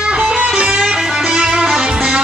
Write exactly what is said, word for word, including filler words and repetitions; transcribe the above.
(no speech)